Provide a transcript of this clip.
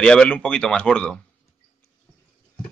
Verle un poquito más gordo.